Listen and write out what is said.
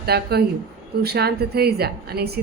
કહ્યું, "તું શાંત થઈ જા અને.